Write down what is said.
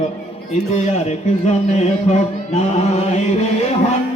ইন্দি আরেক জনে হর, নাই রে।